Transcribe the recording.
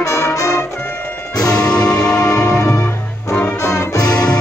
(no speech)